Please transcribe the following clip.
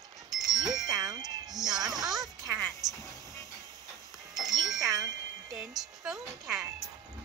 You found Nod Off Cat. You found Bench Foam Cat.